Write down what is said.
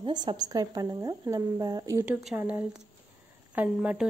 Subscribe பண்ணுங்கள். நம்ம YouTube channel and மட்டும்.